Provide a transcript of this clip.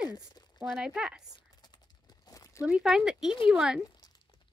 When I pass. Let me find the Eevee one.